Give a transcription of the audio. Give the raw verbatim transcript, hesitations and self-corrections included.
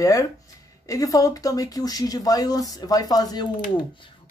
Ele falou que também que o X vai, vai fazer o,